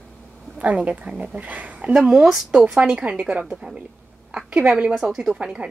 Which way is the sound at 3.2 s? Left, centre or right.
Right.